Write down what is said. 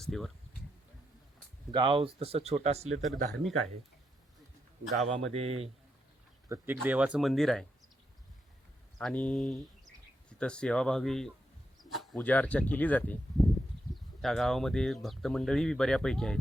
रस्त्यावर. गाव तसं छोटं असले तर धार्मिक आहे. गावामध्ये प्रत्येक देवाचं मंदिर आहे आणि तिथं सेवाभावी पूजा अर्चा केली जाते. त्या गावामध्ये भक्तमंडळी बऱ्यापैकी आहेत.